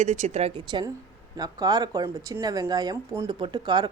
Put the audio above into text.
இது சித்ரா கிச்சன். நான் காரக்குழம்பு சின்ன வெங்காயம் பூண்டு போட்டு கார.